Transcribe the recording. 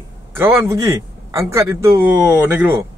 Kawan pergi angkat itu negro.